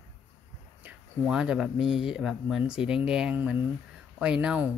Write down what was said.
หัวจะแบบมีแบบเหมือนสีแดงๆเหมือนอ้อยเน่า